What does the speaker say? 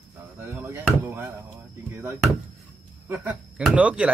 Rồi tư nó gắn luôn hả? Chuyện gì tư? Gắn nước với lại.